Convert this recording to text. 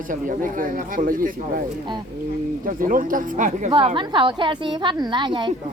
เฉลี่ยไม่เกินคนละ20ไร่ เออ เจ้าสิลงจักสายกัน บอกมันเขาแค่4,000นะยาย